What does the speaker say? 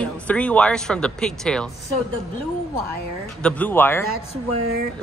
Three wires from the pigtail. So the blue wire. The blue wire. That's where.